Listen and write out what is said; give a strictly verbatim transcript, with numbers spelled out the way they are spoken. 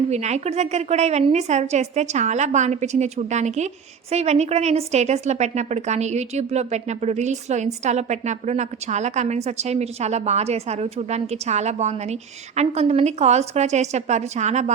వినాయకుడి దగ్గర కూడా ఇవన్నీ సర్వ్ చేస్తే చాలా బాగా అనిపించింది చూడ్డానికి. సో ఇవన్నీ కూడా నేను స్టేటస్లో పెట్టినప్పుడు కానీ, యూట్యూబ్లో పెట్టినప్పుడు, రీల్స్లో, ఇన్స్టాలో పెట్టినప్పుడు నాకు చాలా కమెంట్స్ వచ్చాయి, మీరు చాలా బాగా చేశారు, చూడడానికి చాలా బాగుందని. అండ్ కొంతమంది కాల్స్ కూడా చేసి చెప్పారు చాలా బాగా.